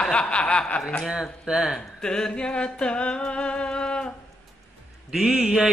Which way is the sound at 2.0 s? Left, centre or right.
Centre.